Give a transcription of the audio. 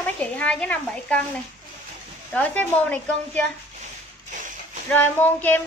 Mấy chị 2 với 5 7 cân này. Rồi xếp môn này cân chưa? Rồi môn cho em.